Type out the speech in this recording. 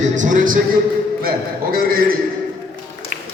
സുരക്ഷയ്ക്കും അല്ലേ? ഓക്കെ, ഒരു കൈയടി.